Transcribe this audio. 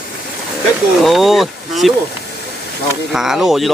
โอ้ 15 โลอยู่